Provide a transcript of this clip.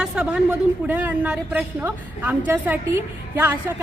सभांमधून पुढे आणणारे प्रश्न आमच्यासाठी या अशा.